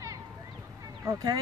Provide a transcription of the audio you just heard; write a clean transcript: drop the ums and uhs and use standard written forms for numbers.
Okay.